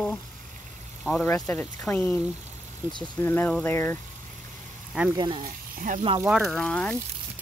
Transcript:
All the rest of it's clean. It's just in the middle there. I'm gonna have my water on.